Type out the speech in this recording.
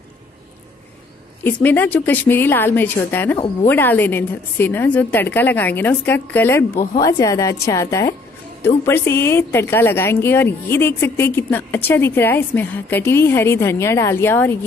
इसमें ना जो कश्मीरी लाल मिर्च होता है ना, वो डाल देने से ना जो तड़का लगाएंगे ना उसका कलर बहुत ज्यादा अच्छा आता है। तो ऊपर से ये तड़का लगाएंगे और ये देख सकते हैं कितना अच्छा दिख रहा है। इसमें कटी हुई हरी धनिया डाल दिया और।